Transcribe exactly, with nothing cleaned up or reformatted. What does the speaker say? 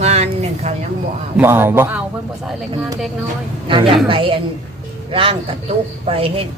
งานหนึ่งเขายังบ่เอา บ่เอาบ่ เอาเพิ่นบ่ใส่แรงงานเด็กน้อย งานอยากไปอันร่างกระตุกไปเฮ็ด